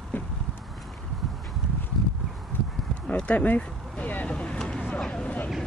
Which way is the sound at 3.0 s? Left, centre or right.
Left.